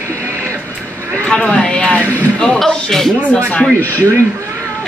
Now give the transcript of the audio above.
How do I, oh, shit. So You wanna watch sorry. where you're shooting?